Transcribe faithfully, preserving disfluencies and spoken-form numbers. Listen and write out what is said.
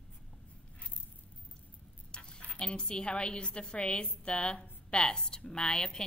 And see how I use the phrase the best, my opinion.